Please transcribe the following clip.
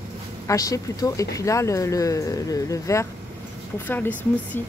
Haché plutôt. Et puis là, le verre pour faire les smoothies.